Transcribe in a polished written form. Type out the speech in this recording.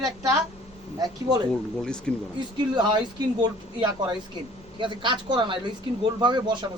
একটা কি বলে গোল্ড স্কিন করা, স্কিন, হ্যাঁ স্কিন গোল্ড ইয়া করা স্কিন, ঠিক আছে, কাজ করা না, স্কিন গোল্ড ভাবে বসানো।